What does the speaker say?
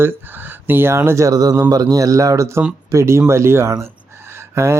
നീയാണ് ചെറുതെന്നും പറഞ്ഞ് എല്ലായിടത്തും പിടിയും വലിയുമാണ്.